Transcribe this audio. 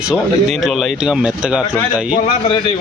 దీంట్లో లైట్గా మెత్తగా అట్లుంటాయి.